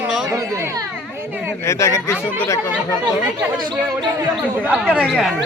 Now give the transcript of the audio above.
এই দেখেন কি সুন্দর একটা মুহূর্ত।